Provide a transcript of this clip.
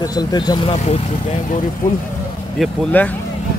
चलते जमुना पहुंच चुके हैं, गौरी पुल, ये पुल है।